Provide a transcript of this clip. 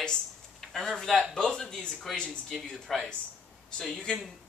And remember that both of these equations give you the price. So you can